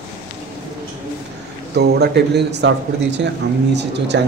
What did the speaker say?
তো ওরা টেবিলে সার্ভ করে দিয়েছে, আমি নিয়েছি।